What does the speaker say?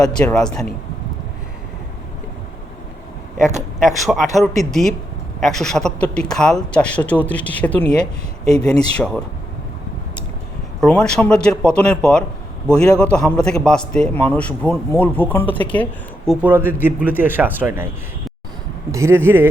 রাজ্যের রাজধানী। 118টি দ্বীপ, 177টি খাল, 434টি সেতু নিয়ে এই ভেনিস শহর। রোমান সাম্রাজ্যের পতনের পর বহিরাগত হামলা থেকে বাঁচতে মানুষ মূল ভূখণ্ড থেকে উপহ্রদের দ্বীপগুলিতে এসে আশ্রয় নেয়। ধীরে ধীরে।